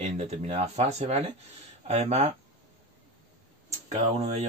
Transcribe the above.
En determinada fase, ¿vale? Además, cada uno de ellos.